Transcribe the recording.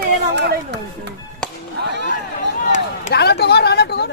রানাটা কর, রানাটা কর।